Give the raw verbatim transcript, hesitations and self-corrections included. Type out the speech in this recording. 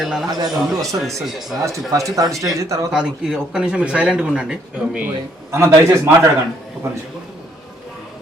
వెళ్ళాలా? అది అది ఉండి వస్తుంది వస్తుంది last first third stage తర్వాత. కాదు, ఇది ఒక్క నిమిషం మీరు సైలెంట్గా ఉండండి. అన్న, దయచేసి మాట్లాడకండి ఒక నిమిషం.